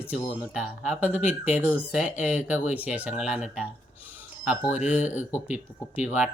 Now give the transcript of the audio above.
പോന്നു കേട്ടോ. അപ്പോൾ ഇത് പിറ്റേ ദിവസം ഒക്കെ വിശേഷങ്ങളാണ് കേട്ടോ. അപ്പോൾ ഒരു കുപ്പി.